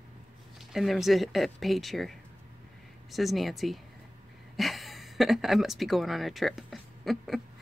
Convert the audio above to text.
And there's a page here. It says Nancy. I must be going on a trip.